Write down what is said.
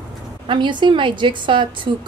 I'm using my jigsaw to